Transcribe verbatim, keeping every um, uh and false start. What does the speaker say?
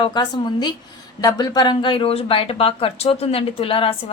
అవకాశం ఉంది. డబ్బుల పరంగా ఈరోజు బయట బాగా ఖర్చు అవుతుందండి తులారాశి.